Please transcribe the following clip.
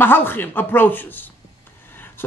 Mahalchim, approaches. So